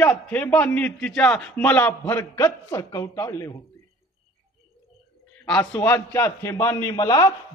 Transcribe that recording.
थेंबांनी तिच्या मला भरगच्च कवटाळले होते. आसवांच्या थेंबांनी मला.